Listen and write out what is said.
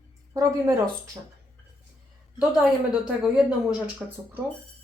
Robimy rozczyn. Dodajemy do tego jedną łyżeczkę cukru.